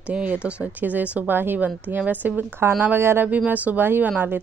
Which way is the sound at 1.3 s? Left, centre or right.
Right.